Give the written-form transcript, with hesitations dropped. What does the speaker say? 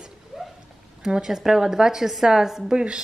Вот сейчас провела 2 часа с бывшим.